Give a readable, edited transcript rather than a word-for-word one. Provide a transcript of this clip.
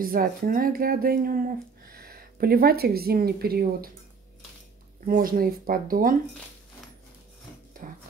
Обязательное для адениумов. Поливать их в зимний период можно и в поддон. Так.